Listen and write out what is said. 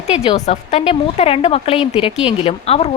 Joseph തന്റെ മൂത്ത രണ്ട് മക്കളെയും തിരക്കിയെങ്കിലും അവർ